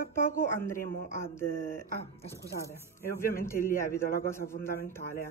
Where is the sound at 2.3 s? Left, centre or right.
Centre.